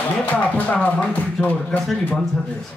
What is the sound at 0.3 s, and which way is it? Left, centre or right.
Speech, left.